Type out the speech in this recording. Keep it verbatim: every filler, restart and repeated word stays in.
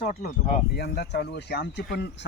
वाटलं होतं बुवा, यंदा चालू वर्षी आमची पण.